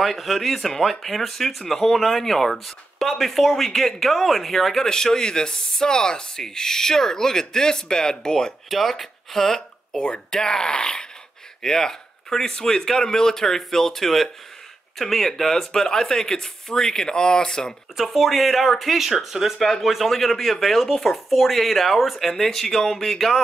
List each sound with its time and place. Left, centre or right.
0.0 s speech: centre
8.6 s speech: centre
17.9 s speech: centre